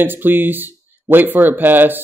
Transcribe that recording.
Please wait for it pass.